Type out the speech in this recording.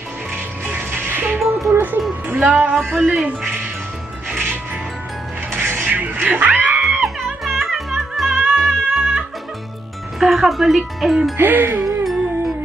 Saan ba ito lasing? Wala ka pala eh. Ah! Naunahan ako! Kakabalik ML.